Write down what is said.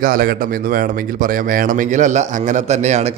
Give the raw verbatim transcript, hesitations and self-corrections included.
കാലഘട്ടം എന്ന് വേണമെങ്കിൽ പറയാം. വേണമെങ്കിലല്ല, അങ്ങനെ തന്നെയാണ്.